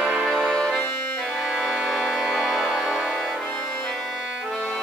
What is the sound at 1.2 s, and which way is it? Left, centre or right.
Organ, centre.